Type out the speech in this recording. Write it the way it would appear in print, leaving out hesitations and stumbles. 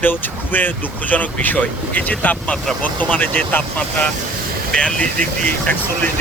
এটা হচ্ছে খুবই দুঃখজনক বিষয়। এই যে তাপমাত্রা, বর্তমানে যে তাপমাত্রা 42 ডিগ্রি 41।